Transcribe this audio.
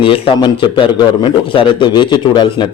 చేస్తామని చెప్పారు గవర్నమెంట్. ఒకసారి అయితే వేచి చూడాల్సిన.